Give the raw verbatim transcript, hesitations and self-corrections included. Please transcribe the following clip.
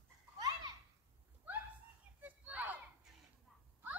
Why does he get this ball?